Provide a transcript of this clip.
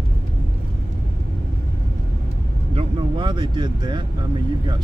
Don't know why they did that. I mean, you've got